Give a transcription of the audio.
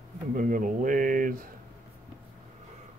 I'm going to go to lathe.